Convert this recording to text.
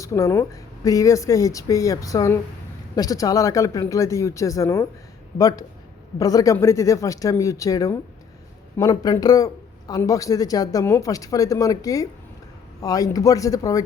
చేసుకున్నాను. ప్రీవియస్గా HP, Epson, next చాలా రకాల ప్రింటర్లు అయితే యూజ్ చేశాను. But brother company అయితే ఇదే first time use చేయడం. మనం ప్రింటర్ అన్బాక్సింగ్ అయితే చేద్దాము. First of all అయితే మనకి ఇంక్ బాటిల్స్ అయితే ప్రొవైడ్.